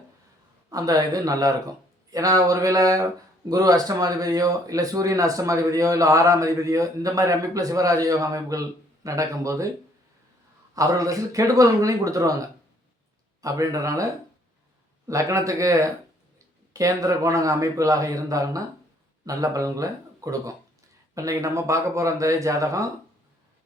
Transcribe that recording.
அந்த இது நல்லாயிருக்கும். ஏன்னா ஒருவேளை குரு அஷ்டமாதிபதியோ இல்லை சூரியன் அஷ்டமாதிபதியோ இல்லை ஆறாம் அதிபதியோ இந்த மாதிரி அமைப்பில் சிவராஜ யோக அமைப்புகள் நடக்கும்போது அவர்கள் தசையில் கெடுபலன்களையும் கொடுத்துருவாங்க. அப்படின்றனால லக்னத்துக்கு கேந்திர கோணங்க அமைப்புகளாக இருந்தாங்கன்னா நல்ல பலன்களை கொடுக்கும். இன்றைக்கி நம்ம பார்க்க போகிற அந்த ஜாதகம்.